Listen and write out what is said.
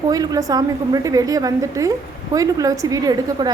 கோயிலுக்குள்ளே சாமி கும்பிட்டுட்டு வெளியே வந்துட்டு கோயிலுக்குள்ளே வச்சு வீடியோ எடுக்கக்கூடாது.